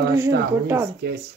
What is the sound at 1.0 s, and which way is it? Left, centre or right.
Speech, right.